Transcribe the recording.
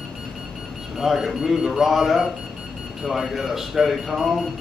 So now I can move the rod up until I get a steady tone.